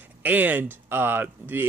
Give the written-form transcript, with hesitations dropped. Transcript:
And